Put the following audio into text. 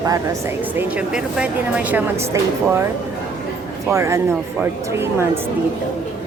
Para sa extension. Pero pwede naman siya magstay for 3 months dito.